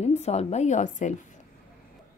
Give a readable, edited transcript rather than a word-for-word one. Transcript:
And solve by yourself.